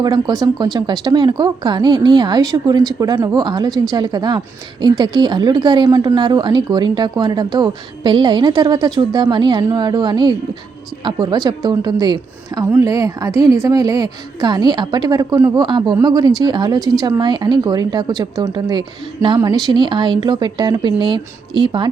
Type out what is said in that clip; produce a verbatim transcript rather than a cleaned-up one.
కోసం కొంచెం కష్టమే అనుకో, కానీ నీ ఆయుష్ గురించి కూడా నువ్వు ఆలోచించాలి కదా. ఇంతకీ అల్లుడు గారు ఏమంటున్నారు అని గోరింటాకు అనడంతో పెళ్ళైన తర్వాత చూద్దామని అన్నాడు అని అపూర్వ చెప్తూ ఉంటుంది. అవునులే, అది నిజమేలే, కానీ అప్పటి వరకు నువ్వు ఆ బొమ్మ గురించి ఆలోచించమ్మాయి అని గోరింటాకు చెప్తూ ఉంటుంది. నా మనిషిని ఆ ఇంట్లో పెట్టాను పిన్ని, ఈ పాటి.